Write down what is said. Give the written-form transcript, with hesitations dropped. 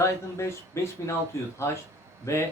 Ryzen 5 5600H ve